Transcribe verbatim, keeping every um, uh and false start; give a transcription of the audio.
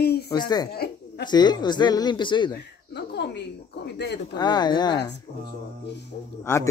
¿Usted? ¿Sí? ¿Usted le limpia su oído? No, con mi, con mi dedo. Ah, ya. Ah,